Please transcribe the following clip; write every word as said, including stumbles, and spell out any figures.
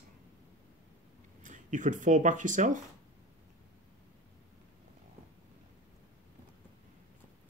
You could fall back yourself.